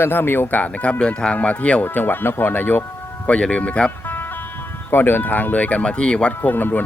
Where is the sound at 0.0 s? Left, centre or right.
Left.